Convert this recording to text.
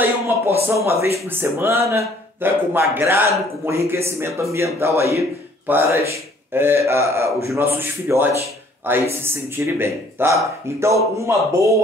Aí uma porção uma vez por semana, tá? Como agrado, como enriquecimento ambiental aí para os nossos filhotes aí se sentirem bem, tá? Então, uma boa